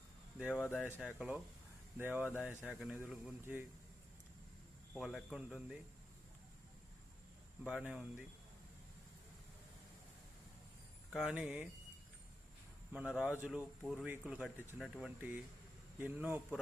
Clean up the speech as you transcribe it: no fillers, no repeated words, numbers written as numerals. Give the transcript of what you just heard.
దేవాదాయ శాఖలో దేవాదాయ శాఖ నిధుల గురించి ఒక లెక్క ఉంటుంది, బాగానే ఉంది. కానీ మన రాజులు పూర్వీకులు కట్టించినటువంటి ఎన్నో.